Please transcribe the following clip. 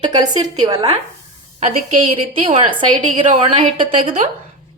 ಕಲಸಿರ್ತೀವಲ್ಲ, ಅದಕ್ಕೆ ಈ ರೀತಿ ಸೈಡಿಗಿರೋ ಒಣ ಹಿಟ್ಟು ತೆಗೆದು.